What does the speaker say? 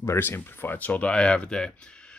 Very simplified. So I have the